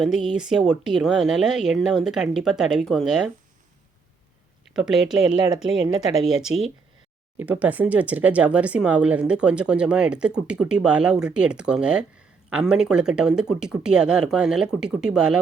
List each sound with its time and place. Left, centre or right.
0.0 s speech: centre
4.7 s speech: centre
5.6 s speech: right
6.2 s speech: centre